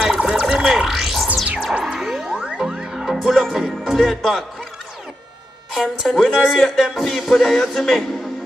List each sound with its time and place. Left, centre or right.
0.0 s music: centre
1.3 s music: centre
3.9 s speech: centre
5.8 s speech: centre